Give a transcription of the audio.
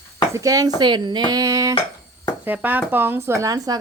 สิแกงเส้นแน่ ใส่ปลาปองส่วนร้านซัก